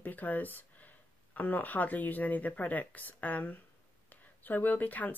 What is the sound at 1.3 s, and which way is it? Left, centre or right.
Speech, left.